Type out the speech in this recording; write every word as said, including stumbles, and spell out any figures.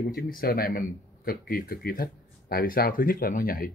Của chiếc mixer này mình cực kỳ cực kỳ thích. Tại vì sao? Thứ nhất là nó nhạy.